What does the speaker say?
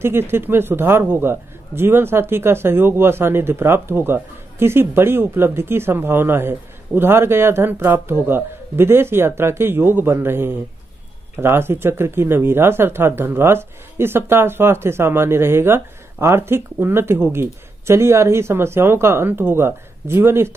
आर्थिक स्थिति में सुधार होगा। जीवन साथी का सहयोग व सानिध्य प्राप्त होगा। किसी बड़ी उपलब्धि की संभावना है। उधार गया धन प्राप्त होगा। विदेश यात्रा के योग बन रहे हैं। राशि चक्र की नवी राशि अर्थात धनुराशि। इस सप्ताह स्वास्थ्य सामान्य रहेगा। आर्थिक उन्नति होगी। चली आ रही समस्याओं का अंत होगा। जीवन।